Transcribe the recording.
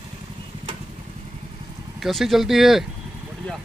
कैसी चलती है? बढ़िया।